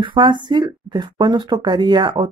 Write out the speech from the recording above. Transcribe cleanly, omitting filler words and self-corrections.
Fácil. Después nos tocaría